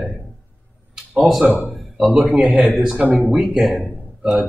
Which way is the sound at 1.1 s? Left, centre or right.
Centre.